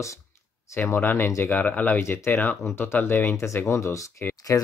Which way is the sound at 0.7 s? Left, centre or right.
Left.